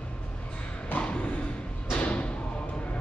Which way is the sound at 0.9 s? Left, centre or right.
Left.